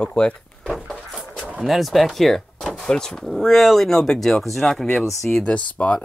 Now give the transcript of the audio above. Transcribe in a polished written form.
Real quick. And that is back here. But it's really no big deal because you're not going to be able to see this spot.